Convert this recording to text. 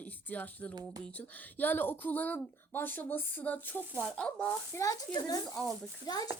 İhtiyaçları olduğu için. Yani okulların başlamasına çok var ama yine de Birazcık da biz aldık. Birazcık.